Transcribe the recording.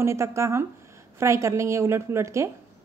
होने तक का हम फ्राई कर लेंगे उलट पुलट के।